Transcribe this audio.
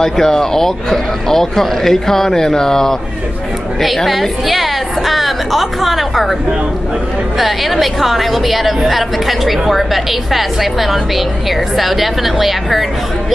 Like A-Kon and A-Fest, yes. AllCon or AnimeCon, I will be out of the country for it, but A-Fest, I plan on being here. So definitely, I've heard